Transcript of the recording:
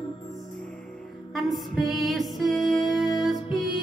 And spaces.